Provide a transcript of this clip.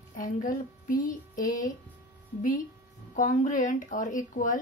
Angle PAB congruent or equal.